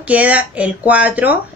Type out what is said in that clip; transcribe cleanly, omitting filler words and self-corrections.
Queda el 4.